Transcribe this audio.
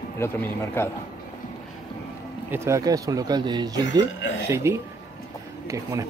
El otro mini mercado. Este de acá es un local de JD, que es como una